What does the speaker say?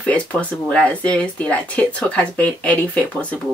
It's possible, like seriously, like TikTok has made anything possible.